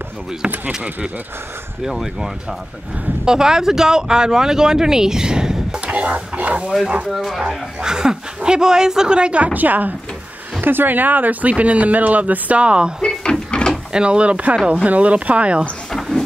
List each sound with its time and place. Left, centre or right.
1.8 s speech: centre
5.9 s speech: right
7.4 s speech: centre; by 9.9 s right
10.6 s speech: right
13.2 s a sound: left
13.9 s speech: right
15.9 s a sound: centre